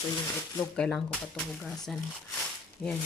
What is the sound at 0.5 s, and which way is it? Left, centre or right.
Speech, centre.